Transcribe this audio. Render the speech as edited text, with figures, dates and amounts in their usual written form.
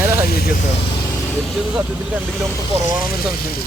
നേരെ ഹൈവേക്ക് എത്തുകയാണ്. എനിക്കത് സത്യത്തിൽ 2 കിലോമീറ്റർ കുറവാണെന്നൊരു സംശയമുണ്ട്.